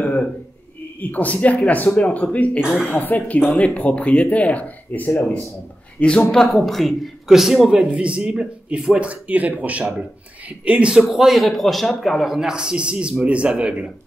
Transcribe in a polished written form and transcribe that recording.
Il considère qu'il a sauvé l'entreprise et donc en fait qu'il en est propriétaire. Et c'est là où ils se trompent. Ils n'ont pas compris que si on veut être visible, il faut être irréprochable. Et ils se croient irréprochables car leur narcissisme les aveugle.